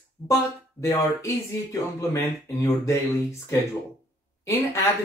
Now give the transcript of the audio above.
but they are easy to implement in your daily schedule. In